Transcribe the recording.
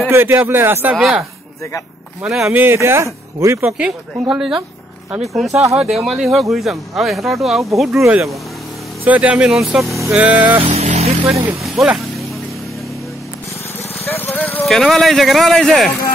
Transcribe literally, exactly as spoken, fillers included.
তো এতিয়া বোলে ৰাস্তা বেয়া, মানে আমি এতিয়া ঘূৰি পকি কোনফালেদি যাম? আমি খুনচা হয়, দেওমালি হৈ ঘূৰি যাম আৰু ইহঁতৰতো আৰু বহুত দূৰ হৈ যাব। চ' এতিয়া আমি non stop trip কৰি থাকিম। ব'লা। কেনেকুৱা লাগিছে, কেনেকুৱা লাগিছে?